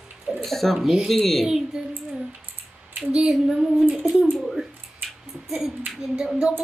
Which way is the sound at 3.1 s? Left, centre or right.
Centre.